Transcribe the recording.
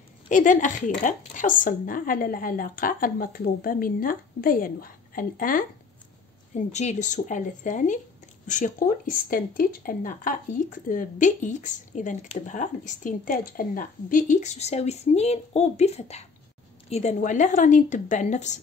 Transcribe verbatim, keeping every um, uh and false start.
إذا أخيرا تحصلنا على العلاقة المطلوبة منا بيانها. الآن نجي للسؤال الثاني، وش يقول؟ استنتج أن A X B X، إذا نكتبها الاستنتاج أن B X يساوي اثنين O B فتحة. إذا وعلاه راني نتبع نفس.